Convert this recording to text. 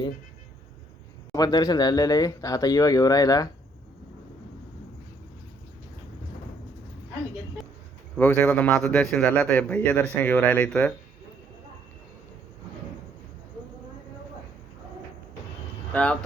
आपण दर्शन झालेलं आहे, तर आता युवा घेऊन राहिला. बघू शकता, आता माझं दर्शन झालं, आता हे भैया दर्शन घेऊन राहिलं इथं. तर.